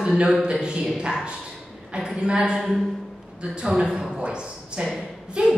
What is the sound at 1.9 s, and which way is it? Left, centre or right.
Speech, right.